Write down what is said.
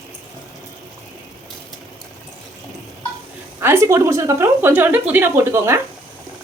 அரிசி போட்டு முடிச்சதுக்கப்புறம் கொஞ்சோண்டு புதினா போட்டுக்கோங்க.